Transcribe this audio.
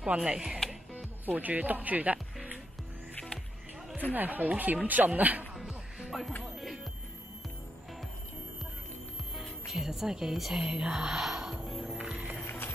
棍嚟扶住篤住得，真係好險峻啊！其實真係幾斜㗎。